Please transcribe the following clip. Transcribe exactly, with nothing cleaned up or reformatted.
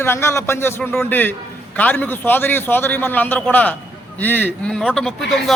రంగాల్లో పనిచేస్తున్నటువంటి కార్మిక సోదరి సోదరీమణులందరూ కూడా ఈ నూట ముప్పై తొమ్మిదో.